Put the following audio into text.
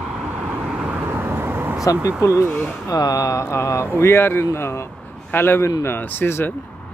Some people, we are in Halloween season.